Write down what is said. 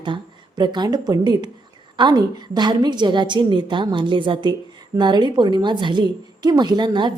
प्रकांड पंडित आणि धार्मिक जगाचे नेता मानले जाते. नारळी पौर्णिमा झाली की महिलांना.